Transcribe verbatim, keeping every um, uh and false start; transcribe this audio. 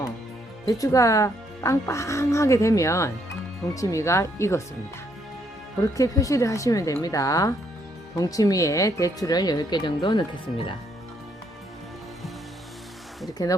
대추가 빵빵하게 되면 동치미가 익었습니다. 그렇게 표시를 하시면 됩니다. 동치미에 대추를 열 개 정도 넣겠습니다. 이렇게.